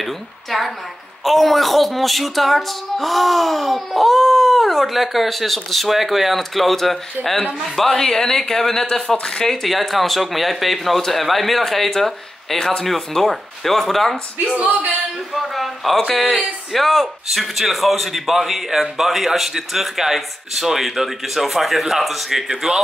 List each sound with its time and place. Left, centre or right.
0.0 s a man's voice: centre
7.2 s speech: right
7.6 s a man's voice: centre
7.9 s a woman's voice: centre
9.6 s a man's voice: centre
15.3 s a man's voice: centre